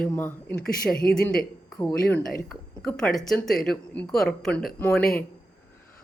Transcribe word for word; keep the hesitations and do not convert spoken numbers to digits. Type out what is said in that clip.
ഉമ്മ, എനിക്ക് ഷഹീദിന്റെ കൂലി ഉണ്ടായിരിക്കും, എനിക്ക് പടച്ചോൻ തരും, എനിക്ക് ഉറപ്പുണ്ട് മോനെ.